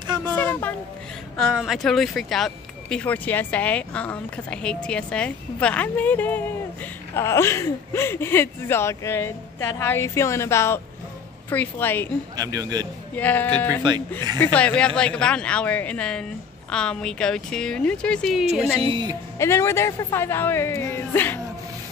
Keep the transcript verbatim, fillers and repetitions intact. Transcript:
Come on. Cinnabon. Um, I totally freaked out before T S A, um, because I hate T S A, but I made it. Uh, it's all good. Dad, how are you feeling about pre-flight? I'm doing good. Yeah. Good pre-flight. Pre-flight. We have like about an hour, and then um, we go to New Jersey, and then and then we're there for five hours. Yeah.